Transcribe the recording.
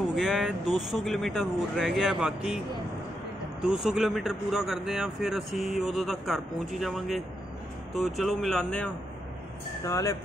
ہو گیا ہے، 200 کلومیٹر ہور رہ گیا ہے باقی۔ 200 کلومیٹر پورا کردے ہاں، فیر اسیں اودوں تک گھر پہنچ ہی جاواں گے۔ تو چلو ملاؤندے ہاں نال۔